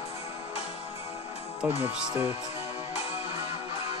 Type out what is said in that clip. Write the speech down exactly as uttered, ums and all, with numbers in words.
To nie wstyd.